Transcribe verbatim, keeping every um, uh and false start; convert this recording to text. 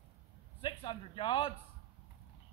Six hundred yards.